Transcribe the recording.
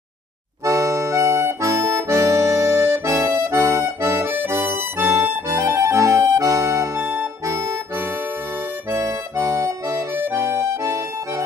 (no speech)